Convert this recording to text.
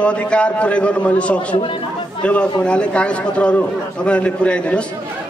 अधिकार प्रयोग गर्न मैले सक्छु। त्यो भएको हुनाले कागजपत्रहरू तपाईँहरूले पुर्याइदिनुहोस्।